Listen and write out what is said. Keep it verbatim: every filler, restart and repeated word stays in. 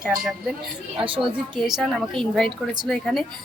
খেয়াল রাখবেন। আর সৌজিত কেশান আমাকে ইনভাইট করেছিল এখানে।